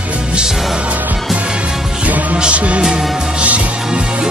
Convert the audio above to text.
Pensar. Yo no sé si tú y yo.